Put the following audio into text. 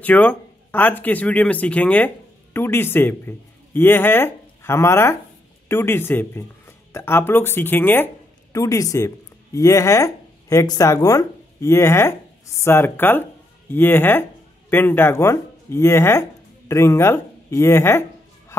बच्चों, आज के इस वीडियो में सीखेंगे 2D shape. ये है हमारा 2D shape. तो आप लोग सीखेंगे 2D shape. ये है हेक्सागोन, ये है सर्कल, ये है पेंटागोन, ये है ट्रिंगल, ये है।